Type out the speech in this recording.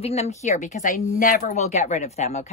Leaving them here because I never will get rid of them, okay?